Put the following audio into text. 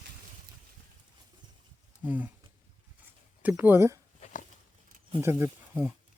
తిప్పు, అది కొంచెం తిప్పు.